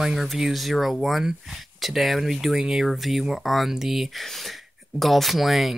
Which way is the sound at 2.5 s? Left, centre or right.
Centre.